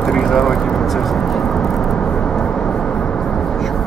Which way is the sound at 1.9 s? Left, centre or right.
Centre.